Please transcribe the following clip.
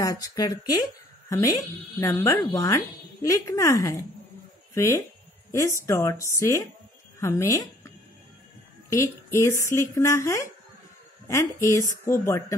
Touch करके हमें number 1 लिखना है। फिर इस डॉट से हमें एक एस लिखना है एंड एस को बॉटम।